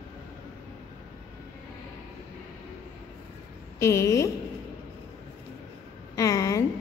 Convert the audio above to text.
A N.